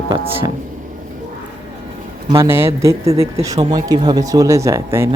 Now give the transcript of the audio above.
পাচ্ছেন। মানে দেখতে দেখতে সময় কিভাবে চলে যায়, তাই না?